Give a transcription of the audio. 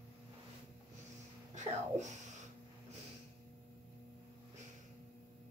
Ow.